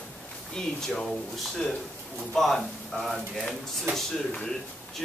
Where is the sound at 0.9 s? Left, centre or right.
Centre.